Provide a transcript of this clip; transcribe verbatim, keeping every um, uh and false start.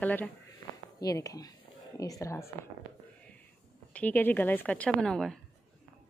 Colour है, ये देखें इस तरह से। ठीक है जी, गला इसका अच्छा बना हुआ है।